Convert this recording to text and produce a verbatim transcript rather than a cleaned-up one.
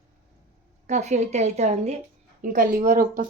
Coffee అయితే అవుతుంది. ఇంకా లివర్ ఒక.